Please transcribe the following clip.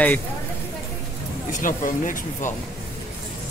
Nee. Ik snap er niks meer van.